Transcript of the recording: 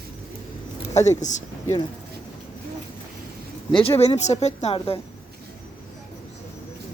Hadi kızım yürü. Nece, benim sepet nerede?